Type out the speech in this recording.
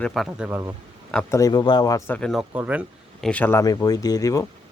পাঠাতে পারবো। আপনারা এইভাবে হোয়াটসঅ্যাপে নক করবেন, ইনশাল্লাহ আমি বই দিয়ে দিব।